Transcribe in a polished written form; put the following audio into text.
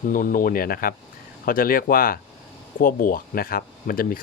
นูนๆเนี่ยนะครับเขาจะเรียกว่า ขั้วบวกนะครับ มันจะมี